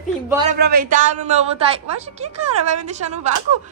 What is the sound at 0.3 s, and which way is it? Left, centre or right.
Speech, centre.